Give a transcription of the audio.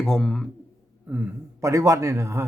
ผมปฏิวัตินี่นะฮะ